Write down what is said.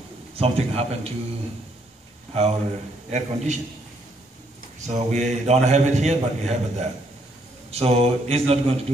Something happened to our air condition. So we don't have it here, but we have it there. So it's not going to do.